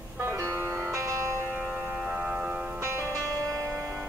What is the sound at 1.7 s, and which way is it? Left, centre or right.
Music, centre.